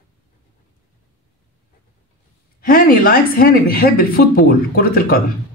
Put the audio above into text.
هاني likes، هاني بيحب ال football، كرة القدم.